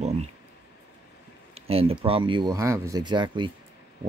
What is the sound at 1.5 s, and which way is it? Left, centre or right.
Speech, right.